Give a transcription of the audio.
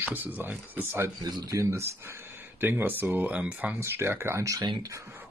Schüssel sein. Das ist halt ein isolierendes Ding, was so Empfangsstärke einschränkt.